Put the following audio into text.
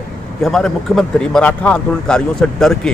कि हमारे मुख्यमंत्री मराठा आंदोलनकारियों से डर के।